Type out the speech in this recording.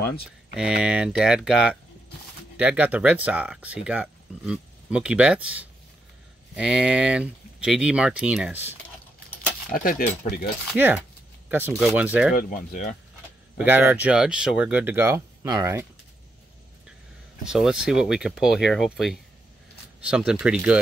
Ones. And Dad got the Red Sox. He got Mookie Betts and JD Martinez. I think they were pretty good. Yeah. Got some good ones there. Good ones there. We got our Judge, so we're good to go. All right. So let's see what we could pull here. Hopefully something pretty good.